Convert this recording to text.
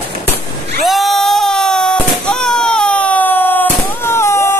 Go! Oh!